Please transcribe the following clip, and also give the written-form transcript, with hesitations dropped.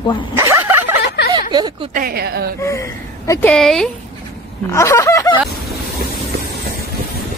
Quá. Cute. Ok.